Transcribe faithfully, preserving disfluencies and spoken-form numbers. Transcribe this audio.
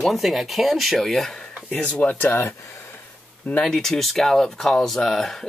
One thing I can show you is what uh, ninety-two Scallop calls uh,